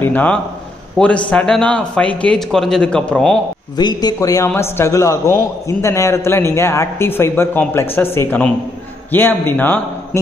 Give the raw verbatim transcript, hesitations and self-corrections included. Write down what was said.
அப்படின்னா ஒரு சடனாக ஃபைவ் கேஜ் குறைஞ்சதுக்கப்புறம் வெயிட்டே குறையாமல் ஸ்ட்ரகிள் ஆகும். இந்த நேரத்தில் நீங்கள் ஆக்டிவ் ஃபைபர் காம்ப்ளெக்ஸை சேர்க்கணும். ஏன் அப்படின்னா